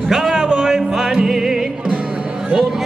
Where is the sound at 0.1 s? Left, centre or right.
Centre.